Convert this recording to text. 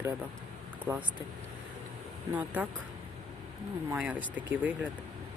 Треба класти. Ну а так, ну, має ось такий вигляд.